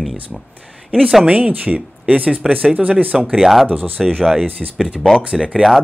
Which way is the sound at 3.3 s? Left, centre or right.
Centre.